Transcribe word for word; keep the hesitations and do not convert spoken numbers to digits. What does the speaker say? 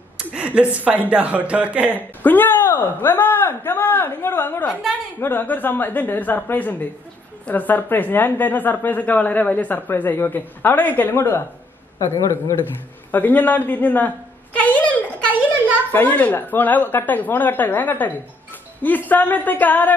Let's find out. Okay കുഞ്ഞോ, come on, ഇങ്ങോട്ട് വാ, ഇങ്ങോട്ട് വാ, ഇങ്ങോട്ട് വാ. ഒരു സമ്മ ഇതുണ്ട്, ഒരു സർപ്രൈസ് ഉണ്ട്. സർപ്രൈസ്, ഞാൻ തരുന്ന സർപ്രൈസ് ഒക്കെ വളരെ വലിയ സർപ്രൈസ് ആയിരിക്കും. ഓക്കെ, അവിടെ നിൽക്കല്ലേ, ഇങ്ങോട്ട് വാ. ഓക്കെ, ഇങ്ങോട്ട് ഇങ്ങോട്ട്. ഓക്കെ, ഇനി എന്നാ തിരിഞ്ഞാ? കയ്യിലല്ല, കയ്യിലല്ല, കയ്യിലല്ല. ഫോൺ കട്ടാക്കി, ഫോൺ കട്ടാക്കി, വേഗം കട്ടാക്കി. ഈ സമയത്തൊക്കെ ആരാ?